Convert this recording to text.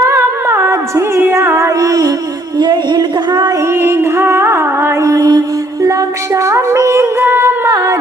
माझी आई येईल घाई घाई, लक्ष्मी ग.